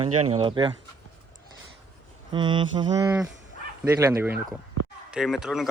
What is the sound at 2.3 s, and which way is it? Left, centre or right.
A man's voice, centre.